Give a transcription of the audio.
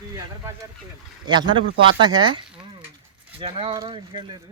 వెళ్తున్నారు ఇప్పుడు పోతాకే. జనవరం ఇంటికి.